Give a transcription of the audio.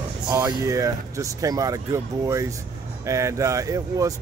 Oh yeah, just came out of Goodboys, and it was